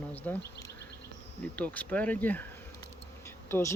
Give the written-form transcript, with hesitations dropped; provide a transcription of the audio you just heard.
Нас, да? Літок спереді. Тож.